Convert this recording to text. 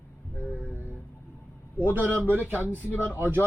O dönem böyle kendisini ben acayip